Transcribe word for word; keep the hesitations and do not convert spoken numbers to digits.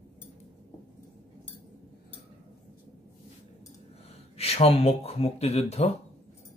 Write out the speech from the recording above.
সম্মুখ মুক্তিযুদ্ধ।